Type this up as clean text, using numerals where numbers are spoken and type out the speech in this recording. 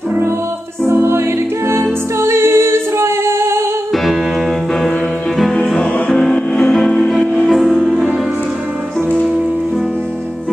Prophesied against all Israel.